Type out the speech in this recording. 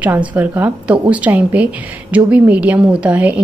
Transfer का, तो उस टाइम पे जो भी मीडियम होता है।